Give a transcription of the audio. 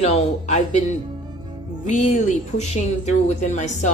I've been really pushing through within myself.